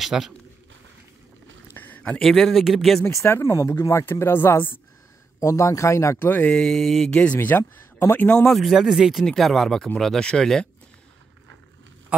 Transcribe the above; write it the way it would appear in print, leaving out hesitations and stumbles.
Hani evlere de girip gezmek isterdim ama bugün vaktim biraz az. Ondan kaynaklı gezmeyeceğim. Ama inanılmaz güzel de zeytinlikler var bakın burada şöyle.